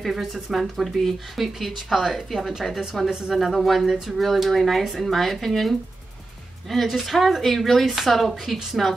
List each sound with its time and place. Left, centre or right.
0.0 s a woman's voice: centre
3.3 s speech: centre